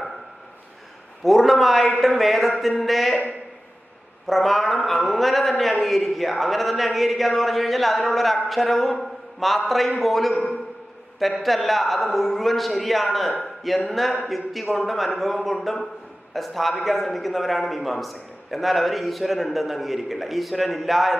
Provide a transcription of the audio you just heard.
പൂർണ്ണമായിട്ടും വേദത്തിന്റെ പ്രമാണം അങ്ങനെ തന്നെ അംഗീകരിക്കുക. അങ്ങനെ തന്നെ അംഗീകരിക്കുക എന്ന് പറഞ്ഞു കഴിഞ്ഞാൽ അതിലുള്ളൊരു അക്ഷരവും മാത്രയും പോലും തെറ്റല്ല, അത് മുഴുവൻ ശരിയാണ് എന്ന് യുക്തി കൊണ്ടും അനുഭവം കൊണ്ടും സ്ഥാപിക്കാൻ ശ്രമിക്കുന്നവരാണ് മീമാംസകർ. എന്നാൽ അവർ ഈശ്വരനുണ്ടെന്ന് അംഗീകരിക്കില്ല, ഈശ്വരനില്ല.